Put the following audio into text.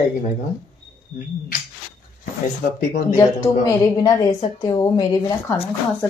आएगी मेरे को। ऐसे पप्पी कौन देगा जब तुम तुमको? मेरे बिना रह सकते हो, मेरे बिना खाना खा सकते।